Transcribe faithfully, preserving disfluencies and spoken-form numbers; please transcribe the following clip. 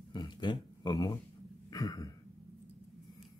Okay, one more.